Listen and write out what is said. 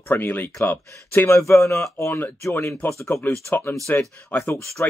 Premier League club. Timo Werner, on joining Postecoglou's Tottenham, said, "I thought straight